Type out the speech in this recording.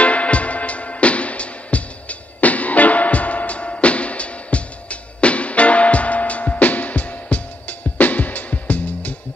(no speech)